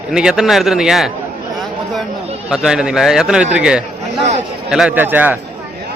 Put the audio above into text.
இன்னைக்கு எத்தனை எடுத்துருந்தீங்க? 10 வாங்கிட்டு வந்தீங்களா? எத்தனை வித்துருக்கு? எல்லாம் வித்தாச்சா?